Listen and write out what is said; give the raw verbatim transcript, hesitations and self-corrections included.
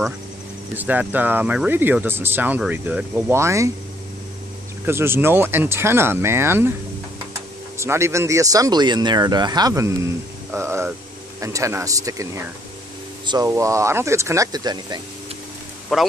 Is that uh, my radio doesn't sound very good. Well, why? It's because there's no antenna, man. It's not even the assembly in there to have an uh, antenna stick in here. So uh, I don't think it's connected to anything. But I